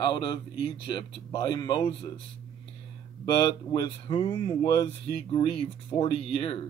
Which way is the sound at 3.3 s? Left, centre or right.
Centre.